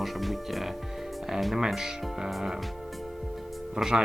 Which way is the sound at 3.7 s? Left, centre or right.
Centre.